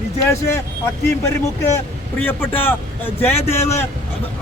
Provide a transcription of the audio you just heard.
വിജേഷ്, അക്കീം പെരുമുക്ക്, പ്രിയപ്പെട്ട ജയദേവ്,